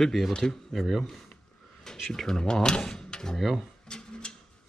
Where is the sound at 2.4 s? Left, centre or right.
Left.